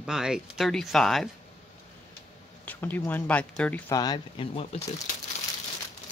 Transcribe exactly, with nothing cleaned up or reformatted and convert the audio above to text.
By thirty-five. twenty-one by thirty-five. And what was this?